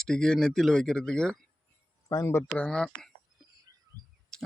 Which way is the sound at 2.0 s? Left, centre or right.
Left.